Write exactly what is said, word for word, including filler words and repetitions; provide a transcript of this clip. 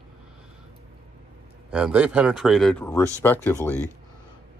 And they penetrated, respectively,